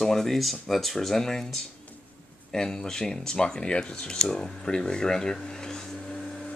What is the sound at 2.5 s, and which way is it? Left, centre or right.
Speech, centre.